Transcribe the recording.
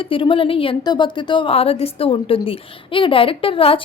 తిరుమలని ఎంతో భక్తితో ఆరాధిస్తూ ఉంటుంది. ఇక డైరెక్టర్ రాజ్.